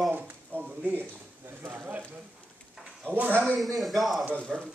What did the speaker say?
On the list. That's right. I wonder how many men of God, Brother Burton.